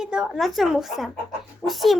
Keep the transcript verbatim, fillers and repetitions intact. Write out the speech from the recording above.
Відео. На цьому все. Усім.